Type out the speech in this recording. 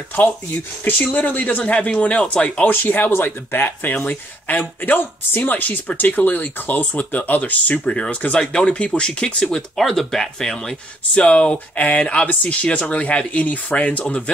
Talk to you, because she literally doesn't have anyone else. Like, all she had was like the Batfamily, and it don't seem like she's particularly close with the other superheroes, because like the only people she kicks it with are the Bat family. So, and obviously she doesn't really have any friends on the